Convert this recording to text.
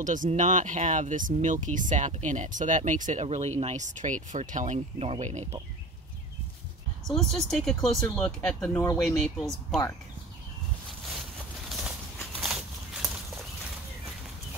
Does not have this milky sap in it. So that makes it a really nice trait for telling Norway maple. So let's just take a closer look at the Norway maple's bark.